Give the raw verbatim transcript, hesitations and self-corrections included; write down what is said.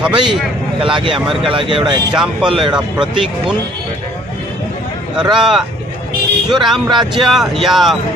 सबैका लागि, हामीहरूका लागि एउटा एक्जाम्पल, एउटा प्रतीक हुन्। र यो राम राज्य या।